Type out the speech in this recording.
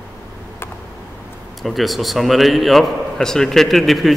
Okay, so summary of facilitated diffusion.